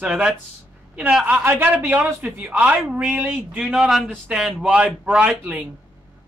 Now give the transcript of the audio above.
So that's, you know, I got to be honest with you. I really do not understand why Breitling